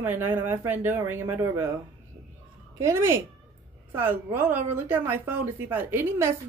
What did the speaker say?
Somebody knocking at my front door, ringing my doorbell. Kidding me? So I rolled over, looked at my phone to see if I had any messages.